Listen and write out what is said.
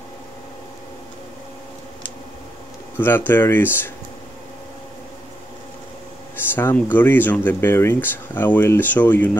That there is some grease on the bearings. I will show you now.